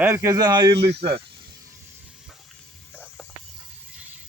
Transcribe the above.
Herkese hayırlı işler.